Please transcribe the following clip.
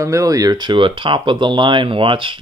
Familiar to a top-of-the-line watch.